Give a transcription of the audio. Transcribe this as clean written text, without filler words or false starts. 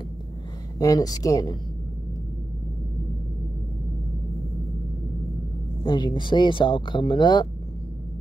And it's scanning. As you can see, it's all coming up.